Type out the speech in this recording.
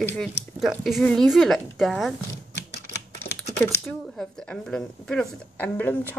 If you leave it like that, you can still have the emblem, a bit of the emblem.